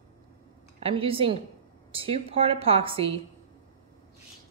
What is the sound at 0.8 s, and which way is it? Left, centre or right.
A woman's voice, centre.